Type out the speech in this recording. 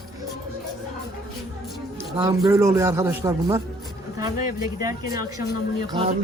Bakın böyle oluyor arkadaşlar bunlar. Tarlaya bile giderken akşamdan bunu yapardık.